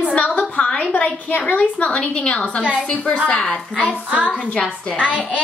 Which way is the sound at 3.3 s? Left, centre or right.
Left.